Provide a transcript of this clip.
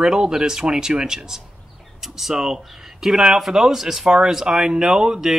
Ridill that is 22 inches. So keep an eye out for those. As far as I know,